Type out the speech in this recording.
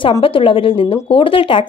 സമ്പത്തുള്ളവരിൽ നിന്നും കൂടുതൽ ടാക്സ്.